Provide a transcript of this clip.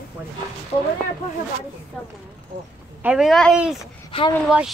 But we're gonna put her body somewhere. If you guys haven't watched.